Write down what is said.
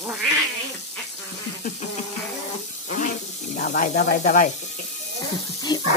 Давай, давай, давай.